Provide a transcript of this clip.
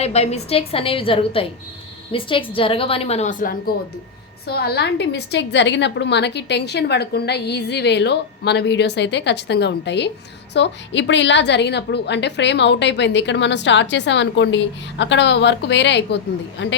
By mistakes అనేవి జరుగుతాయి, mistakes జరగవని మనం అసలు అనుకోవద్దు. సో అలాంటి మిస్టేక్ జరిగినప్పుడు మనకి టెన్షన్ పడకుండా ఈజీ వేలో మన వీడియోస్ అయితే ఖచ్చితంగా ఉంటాయి. సో ఇప్పుడు ఇలా జరిగినప్పుడు అంటే ఫ్రేమ్ అవుట్ అయిపోయింది, ఇక్కడ మనం స్టార్ట్ చేసామనుకోండి, అక్కడ వర్క్ వేరే అయిపోతుంది. అంటే.